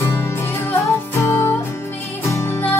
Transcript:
You are for me, and